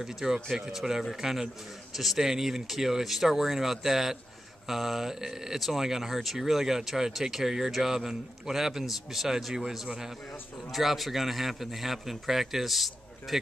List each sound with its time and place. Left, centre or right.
0.0 s a man's voice: centre